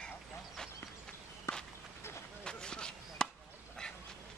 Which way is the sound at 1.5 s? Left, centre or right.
Left.